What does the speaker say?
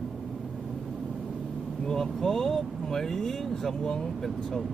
Nuam khawp mai Zamuang pelh chho.